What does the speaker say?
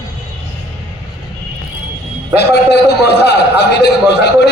ব্যাপারটা এত মজা, আমি এটাকে মজা করে।